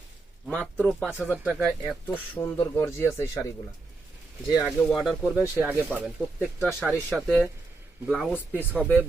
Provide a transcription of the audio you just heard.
মাত্র 5000 টাকায় এত সুন্দর গর্জিয়াস এই শাড়িগুলা। যে আগে অর্ডার করবেন সে আগে পাবেন। প্রত্যেকটা শাড়ির সাথে ব্লাউজ পিস হবে।